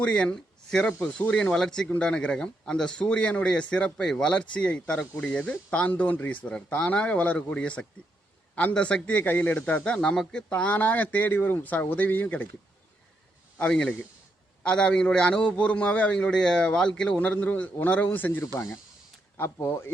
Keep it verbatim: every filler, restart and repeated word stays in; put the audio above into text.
சூரியன் சிறப்பு, சூரியன் வளர்ச்சிக்கு உண்டான கிரகம். அந்த சூரியனுடைய சிறப்பை, வளர்ச்சியை தரக்கூடியது தான்தோன்றீஸ்வரர். தானாக வளரக்கூடிய சக்தி. அந்த சக்தியை கையில் எடுத்தால் தான் நமக்கு தானாக தேடி வரும் ச உதவியும் கிடைக்கும் அவங்களுக்கு. அது அவங்களுடைய அனுபவபூர்வமாகவே அவங்களுடைய வாழ்க்கையில் உணர்ந்து உணரவும் செஞ்சுருப்பாங்க. அப்போது.